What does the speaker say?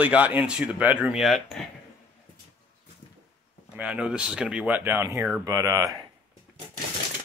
Got into the bedroom yet. I mean, I know this is going to be wet down here, but